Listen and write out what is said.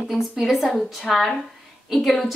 Te inspires a luchar y que luches.